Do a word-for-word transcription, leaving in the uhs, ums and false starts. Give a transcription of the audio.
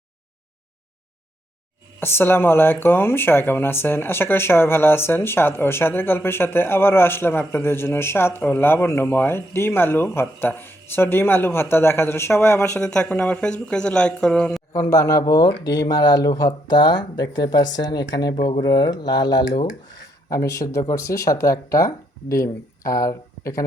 আসসালামু আলাইকুম, সবাই কেমন আছেন? আশা করি সবাই ভালো আছেন। স্বাদ ও স্বাদের গল্পের সাথে আবারও আসলাম আপনাদের জন্য স্বাদ ও লাবণ্যময় ডিম আলু ভর্তা। সো ডিম আলু ভর্তা দেখার জন্য সবাই আমার সাথে থাকুন, আমার ফেসবুক পেজে লাইক করুন। এখন বানাবো ডিম আর আলু ভর্তা। দেখতে পাচ্ছেন এখানে বগুড়ার লাল আলু আমি সিদ্ধ করছি, সাথে একটা ডিম। আর এখানে।